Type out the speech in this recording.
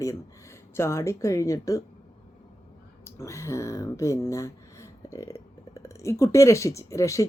ചാടിക്കഴിഞ്ഞിട്ട് പിന്നെ ഈ കുട്ടിയെ രക്ഷിച്ച്.